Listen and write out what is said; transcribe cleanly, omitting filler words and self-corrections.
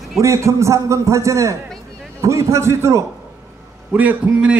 우리 금산군 발전에 도입할 수 있도록 우리의 국민의.